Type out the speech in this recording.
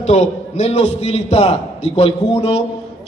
Nell'ostilità di qualcuno.